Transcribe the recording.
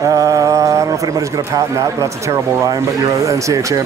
I don't know if anybody's going to patent that, but that's a terrible rhyme, but you're an NCAA champion.